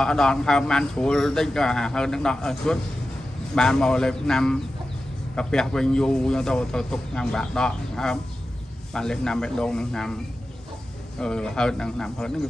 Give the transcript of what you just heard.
ដកហើមបានស្រួលតិចក៏អាហើតនឹងដកជួតបានមកលេបថ្នាំកាពះវិញយូរទៅទៅទុកថ្នាំបាក់ដកហើមបានលេបថ្នាំបេះដូងនិងថ្នាំហឺតនិងថ្នាំហឺតហ្នឹង។